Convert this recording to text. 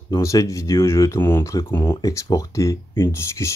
Dans cette vidéo, je vais te montrer comment exporter une discussion.